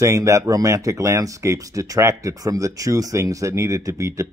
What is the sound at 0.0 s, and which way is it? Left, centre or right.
Speech, right.